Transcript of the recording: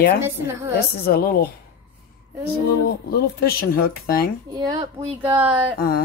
Yeah, missing a hook. This is a little fishing hook thing. Yep, we got.